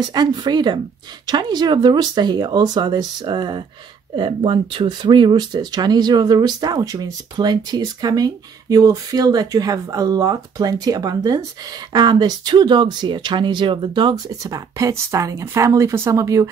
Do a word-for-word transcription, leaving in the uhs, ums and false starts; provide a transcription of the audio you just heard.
And freedom. Chinese Year of the Rooster here also, there's uh, uh, one, two, three roosters. Chinese Year of the Rooster, which means plenty is coming. You will feel that you have a lot, plenty, abundance. Um, there's two dogs here. Chinese Year of the Dogs. It's about pets, starting a family for some of you.